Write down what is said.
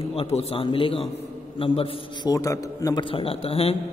और प्रोत्साहन मिलेगा। नंबर थर्ड आता है।